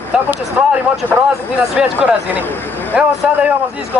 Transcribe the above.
Tako će stvari moći prolaziti na svjetskoj razini. Evo sada imamo izgovor.